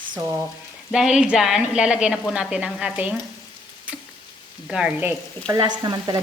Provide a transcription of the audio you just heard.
So, dahil dyan, ilalagay na po natin ang ating garlic. Ipalas naman pala.